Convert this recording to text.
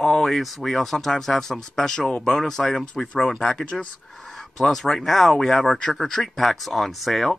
Always, we sometimes have some special bonus items we throw in packages. Plus, right now, we have our trick-or-treat packs on sale.